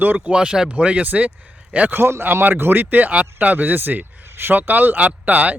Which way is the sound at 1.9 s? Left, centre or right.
Right.